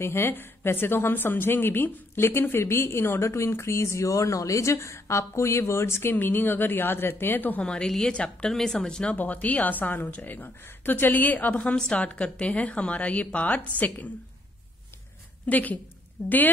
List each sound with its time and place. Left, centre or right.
0.0 s a woman's voice: left
6.1 s a woman's voice: left
7.6 s a woman's voice: centre
9.1 s a woman's voice: left
15.4 s a woman's voice: left
16.2 s a woman's voice: left